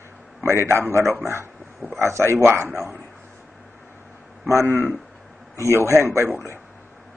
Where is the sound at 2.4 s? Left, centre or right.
Right.